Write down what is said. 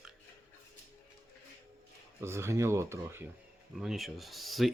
Згніло трохи. Ну нічого, з.